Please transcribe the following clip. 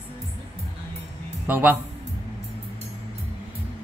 vân vân.